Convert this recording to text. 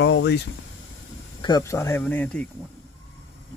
All these cups, I'd have an antique one.